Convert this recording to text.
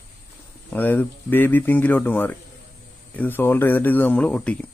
അതായത് ബേബി പിങ്കിലോട്ട് മാറി. ഇത് സോൾഡർ ചെയ്തിട്ട് ഇത് നമ്മൾ ഒട്ടിക്കും.